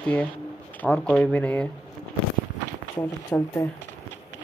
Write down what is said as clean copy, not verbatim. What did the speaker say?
है और कोई भी नहीं है। चलो चलते हैं।